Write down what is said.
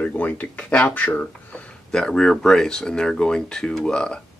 They're going to capture that rear brace, and they're going to